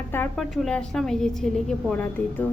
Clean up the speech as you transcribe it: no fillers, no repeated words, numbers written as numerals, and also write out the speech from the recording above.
তারপর চলে আসলাম এই যে ছেলেকে পড়াতে। তো।